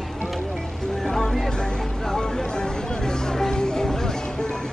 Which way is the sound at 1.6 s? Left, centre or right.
Left.